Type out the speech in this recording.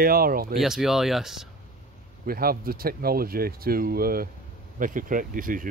on this. Yes, we are, yes. We have the technology to make a correct decision.